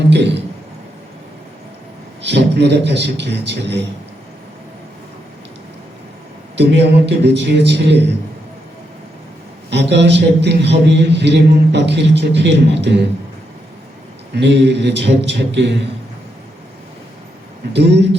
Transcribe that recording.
আমাকে স্বপ্ন দেখা শিখিয়েছিলে। তুমি আমাকে বুঝিয়েছিলে আকাশ একদিন হবে হিরেমন পাখির চোখের মতো নীল ঝকঝকে, দূর।